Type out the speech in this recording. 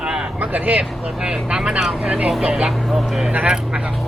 มะเขือเทศน้ำมะนาวแค่นั้นเองจบละ โอเค นะฮะมา